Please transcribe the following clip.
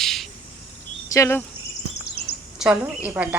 চলো চলো এবার।